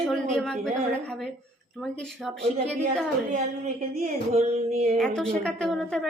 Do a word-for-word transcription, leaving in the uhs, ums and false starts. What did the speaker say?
ঝোল দিয়ে মাখবে, তারপরে খাবে। তোমাকে কি সব শিখিয়ে দিতে হবে? আলু রেখে দিয়ে ঝোল নিয়ে। এত শেখাতে হলে তো এবার।